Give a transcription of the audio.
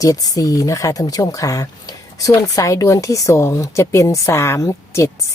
74 นะคะท่านผู้ชมค่ะ ส่วนสายด่วนที่ 2 จะเป็น 374